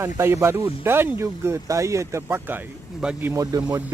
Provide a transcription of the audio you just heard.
Tayar baru dan juga tayar terpakai bagi model-model.